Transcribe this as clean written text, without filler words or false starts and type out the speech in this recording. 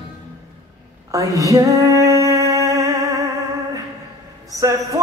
Ayer se fue.